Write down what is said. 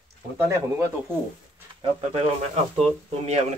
ผมตอนแรกผมนึกว่าตัวผู้ แล้วไปไปมาๆอ้าวตัวเมียมัน